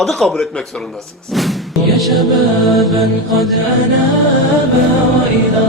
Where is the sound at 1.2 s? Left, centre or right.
Centre.